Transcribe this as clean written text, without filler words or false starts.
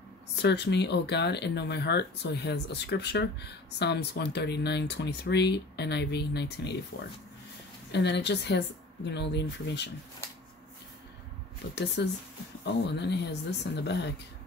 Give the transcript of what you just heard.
Search me, O God, and know my heart. So it has a scripture, Psalms 139:23, NIV 1984. And then it just has, you know, the information. But this is, oh, and then it has this in the back.